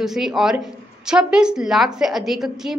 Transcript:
दूसरी ओर 26 लाख से अधिक की।